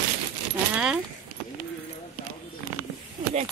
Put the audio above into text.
Ha?